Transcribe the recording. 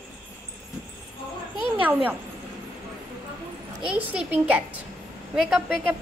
Hey meow meow. Hey sleeping cat. Wake up, wake up.